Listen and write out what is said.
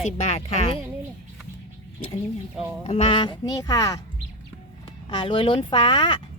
10 บาทค่ะ อันนี้ อันนี้ยัง อ๋อ เอามานี่ค่ะ รวยล้นฟ้า